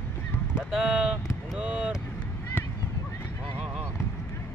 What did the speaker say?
Datang, mundur. Oh.